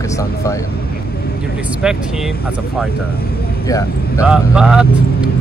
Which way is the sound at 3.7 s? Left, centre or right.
Centre.